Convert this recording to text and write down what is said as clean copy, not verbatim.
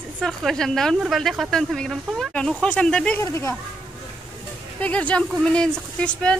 سرخ خوشم ده، اون مر بلده خاتون تو می‌گیرم. خوبه؟ اونو خوشم ده، بگیر دیگه. بگیر جمع کو، منی این قوطیش بل.